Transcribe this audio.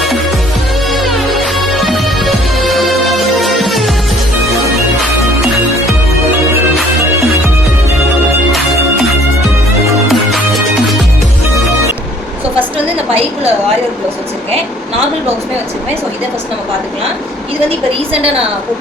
So first வந்து இந்த பைக்குள்ள ஆரி work blouse வச்சுருக்கேன். நார்மல் ப்ளவுஸுமே வச்சுருப்பேன். ஸோ இதை ஃபஸ்ட் நம்ம பார்த்துக்கலாம். இது வந்து இப்போ ரீசெண்டாக நான்.